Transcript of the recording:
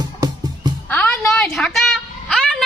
আর নয় ঢাকা, আর।